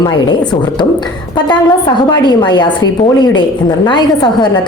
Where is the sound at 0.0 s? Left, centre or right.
Centre.